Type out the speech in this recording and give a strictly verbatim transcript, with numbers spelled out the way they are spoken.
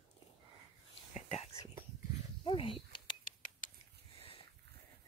Red dog, sweetie. All right.